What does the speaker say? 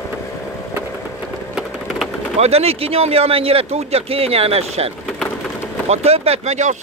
Majd a Niki nyomja, amennyire tudja kényelmesen. Ha többet megy, az.